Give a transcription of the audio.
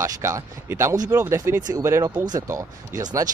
I tam už bylo v definici uvedeno pouze to, že značky.